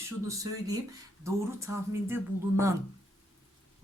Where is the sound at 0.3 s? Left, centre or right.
Centre.